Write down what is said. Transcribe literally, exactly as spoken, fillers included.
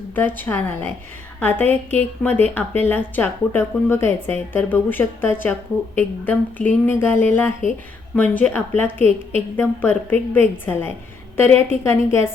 सुद्धा छान आला आहे. आता या केकमध्ये आपल्याला चाकू टाकून बघायचा आहे. तर बघू शकता, चाकू एकदम क्लीन निघालेला आहे, म्हणजे आपला केक एकदम परफेक्ट बेक झाला आहे. तर या ठिकाणी गॅस.